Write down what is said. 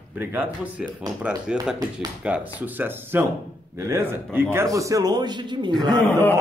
Obrigado você. Foi um prazer estar contigo, cara. Sucessão, beleza? E quero você longe de mim.